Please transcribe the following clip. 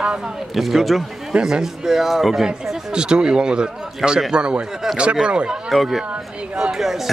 It's good, Joe? Yeah, man. Okay. Just do what you want with it. Except run away. Except run away. Okay.